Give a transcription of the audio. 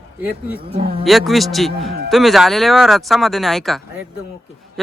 21. 21ची. तुम्ही झालेल्या व्यवहारात समाधानी आहे का? एकदम ओके.